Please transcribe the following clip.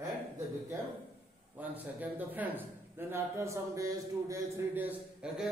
And they became once again the friends. Then after some days, 2 days, 3 days, again.